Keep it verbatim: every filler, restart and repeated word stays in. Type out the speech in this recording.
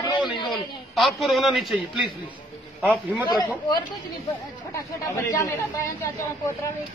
रो नहीं, रो नहीं, आपको रोना नहीं चाहिए, प्लीज प्लीज आप हिम्मत रखो। और कुछ नहीं, छोटा छोटा बच्चा मेरा, ताया चाचा पोतरा।